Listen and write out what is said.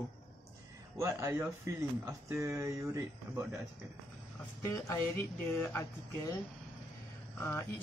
What are your feeling after you read about the article? After I read the article, it